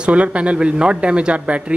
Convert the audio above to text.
Solar panel will not damage our battery.